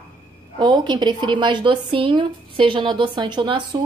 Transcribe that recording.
Ou quem preferir mais docinho, seja no adoçante ou no açúcar,